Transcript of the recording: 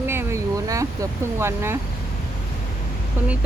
แม่มาอยู่นะเกือบครึ่งวันนะ พรุ่งนี้